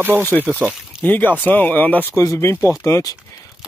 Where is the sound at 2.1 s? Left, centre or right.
Left.